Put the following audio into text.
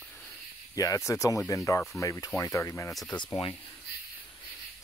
Yeah, it's only been dark for maybe 20, 30 minutes at this point.